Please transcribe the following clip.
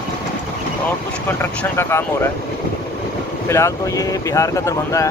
और कुछ कंस्ट्रक्शन का काम हो रहा है। फिलहाल तो ये बिहार का दरभंगा है।